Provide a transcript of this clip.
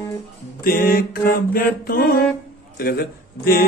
देखा ब्याटो।